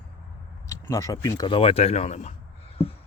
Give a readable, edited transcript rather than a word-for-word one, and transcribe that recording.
Наша пінка, давайте глянемо.